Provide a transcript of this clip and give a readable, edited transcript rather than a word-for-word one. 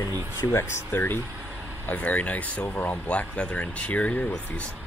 Infiniti QX30, a very nice silver on black leather interior with these